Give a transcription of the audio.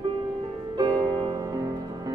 (no speech)